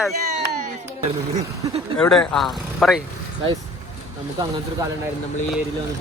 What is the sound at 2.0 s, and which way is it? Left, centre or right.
Speech, centre.